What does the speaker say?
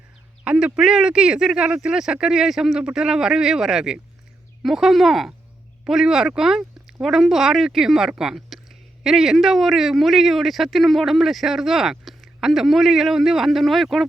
அந்த பிள்ளைகளுக்கு எதிர்காலத்தில் சர்க்கரை வியாதி சம்மந்தப்பட்டதெல்லாம் வரவே வராது. முகமும் பொலிவாக இருக்கும், உடம்பு ஆரோக்கியமாக இருக்கும். ஏன்னா எந்த ஒரு மூலிகையோடைய சத்து நம்ம உடம்புல சேருதோ அந்த மூலிகையில் வந்து அந்த நோயை.